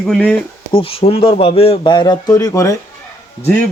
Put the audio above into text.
এগুলি খুব সুন্দরভাবে বাইরা তৈরি করে। জি।